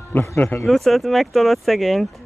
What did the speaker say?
Lucot megtolod szegényt.